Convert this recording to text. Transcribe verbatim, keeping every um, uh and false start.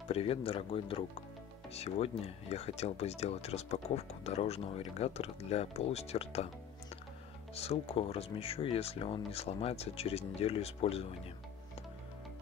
Привет, дорогой друг! Сегодня я хотел бы сделать распаковку дорожного ирригатора для полости рта. Ссылку размещу, если он не сломается через неделю использования.